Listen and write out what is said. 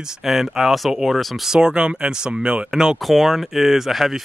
And I also ordered some sorghum and some millet. I know corn is a heavy